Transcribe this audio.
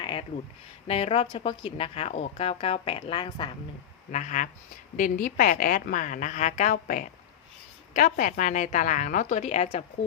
แอดหลุดในรอบเฉพาะกิจนะคะออก 998 ล่าง 31 นะคะ เด่นที่ 8 แอดมานะคะ 98 98 มาในตารางเนาะตัวที่แอดจับคู่